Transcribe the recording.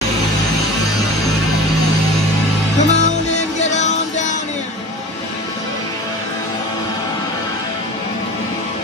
Come on in, get on down here.